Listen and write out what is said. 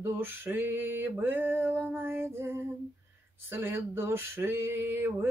Души был найден, след души.